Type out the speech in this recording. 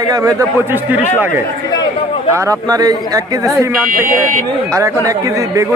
জায়গা ভেদে 25-30 লাগে। আর আপনার এই 1 কেজি সিম আনতে, আর এখন 1 কেজি বেগুন।